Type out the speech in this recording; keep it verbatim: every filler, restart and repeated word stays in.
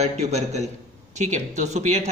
Tubercle, ठीक है। तो सुपीरियर।